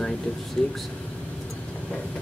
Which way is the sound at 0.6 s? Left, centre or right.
Centre.